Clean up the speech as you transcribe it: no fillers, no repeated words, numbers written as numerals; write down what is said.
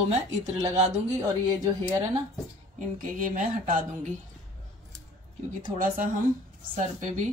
मैं इत्र लगा दूंगी और ये जो हेयर है ना इनके, ये मैं हटा दूंगी, क्योंकि थोड़ा सा हम सर पे भी।